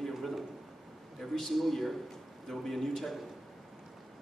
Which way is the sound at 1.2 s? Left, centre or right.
Centre.